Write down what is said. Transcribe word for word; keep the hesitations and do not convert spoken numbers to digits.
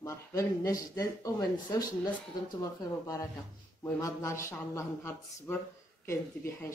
مرحبا بالناس جداد وما نساوش الناس قدمتم الخير والبركة. المهم هاد النهار ان شاء الله نهار الأسبوع كاين الذبيحة.